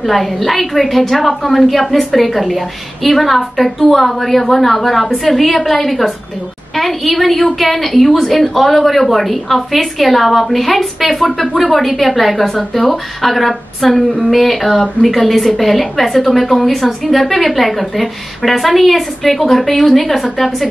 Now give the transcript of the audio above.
Apply है, light weight है, जब आपका मन किया आपने स्प्रे कर लिया, even after 2 our या 1 आवर आप इसे रीअप्लाई भी कर सकते हो। And even you can use in all over your body. आप फेस के अलावा अपने हैंड्स पे, फुट पे, पूरे बॉडी पे अप्लाई कर सकते हो अगर आप सन में निकलने से पहले। वैसे तो मैं कहूंगी सनस्क्रीन घर पे भी अप्लाई करते हैं, बट ऐसा नहीं है इस स्प्रे को घर पे यूज नहीं कर सकते, आप इसे।